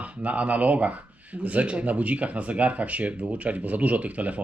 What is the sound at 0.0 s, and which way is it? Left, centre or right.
Speech, right.